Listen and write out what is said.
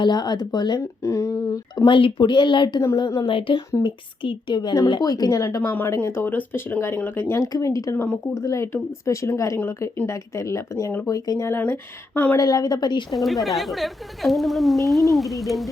അതുപോലെ മല്ലിപ്പൊടി എല്ലാം ഇട്ട് നമ്മൾ നന്നായിട്ട് മിക്സ് ചെയ്തിട്ട് നമ്മൾ പോയി കഴിഞ്ഞാലാണ് മാമാടെ ഇങ്ങനത്തെ ഓരോ സ്പെഷ്യലും കാര്യങ്ങളൊക്കെ ഞങ്ങൾക്ക് വേണ്ടിയിട്ടാണ് മാമ കൂടുതലായിട്ടും സ്പെഷ്യലും കാര്യങ്ങളൊക്കെ ഉണ്ടാക്കി തരില്ല. അപ്പം ഞങ്ങൾ പോയി കഴിഞ്ഞാലാണ് മാമയുടെ എല്ലാവിധ പരീക്ഷണങ്ങളും വരാറ്. അങ്ങനെ നമ്മൾ മെയിൻ ഇൻഗ്രീഡിയൻറ്റ്.